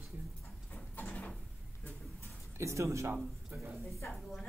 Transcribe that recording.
It's still in the shop. Okay. There's something going